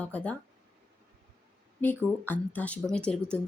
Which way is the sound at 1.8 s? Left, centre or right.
Centre.